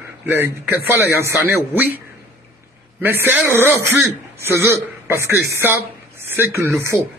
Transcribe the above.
Les Kefala Yansane, oui. Mais c'est un refus chez eux, parce qu'ils savent ce qu'il nous faut.